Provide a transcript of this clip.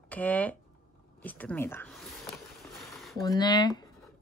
이렇게 있습니다. 오늘.